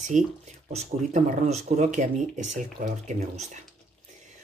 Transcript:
Así, oscurito, marrón oscuro, que a mí es el color que me gusta.